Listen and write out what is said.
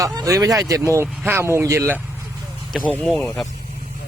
เอ้ยไม่ใช่7 โมง5 โมงเย็นแล้ว จะ6 โมงแล้วครับ